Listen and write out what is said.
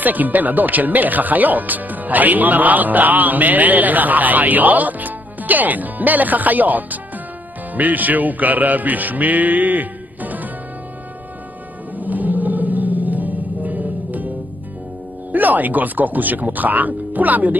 עם בן הדוד של מלך החיות. האם אמרת מלך החיות? כן, מלך החיות. מישהו קרא בשמי? לא אגוז קוקוס שכמותך, כולם יודעים.